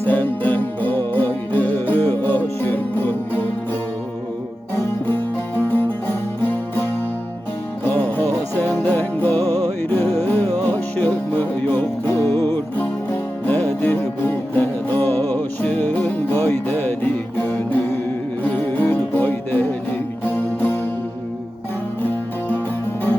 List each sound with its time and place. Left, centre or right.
0.0 s music: left
5.7 s music: left
13.4 s music: left